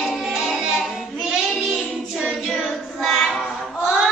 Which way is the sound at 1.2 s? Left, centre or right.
Centre.